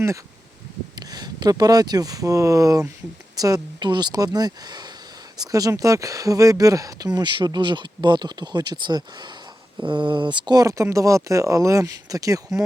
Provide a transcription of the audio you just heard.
Препаратів це дуже складний, скажімо так, вибір, тому що дуже багато хто хоче це скор там давати, але в таких умовах.